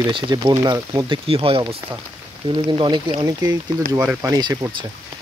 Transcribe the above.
যে বন্যার মধ্যে কি হয় অবস্থা, এগুলো কিন্তু অনেকেই কিন্তু জোয়ারের পানি এসে পড়ছে।